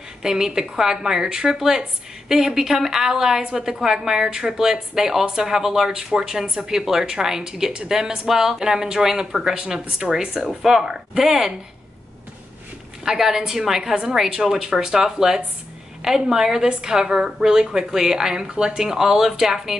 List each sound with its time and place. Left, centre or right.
0.2 s a woman's voice: centre
13.0 s a woman's voice: centre
18.8 s a woman's voice: centre